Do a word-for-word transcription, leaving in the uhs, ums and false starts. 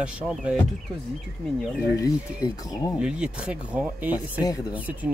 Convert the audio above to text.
La chambre est toute cosy, toute mignonne. Le lit est grand. Le lit est très grand et c'est une.